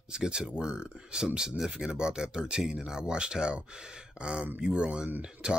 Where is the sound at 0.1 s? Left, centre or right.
Right.